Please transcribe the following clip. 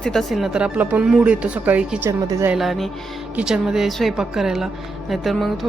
असेल ना तर आपला पण मूड येतो सकाळी किचनमध्ये जायला आणि किचनमध्ये स्वयंपाक करायला, नाहीतर मग.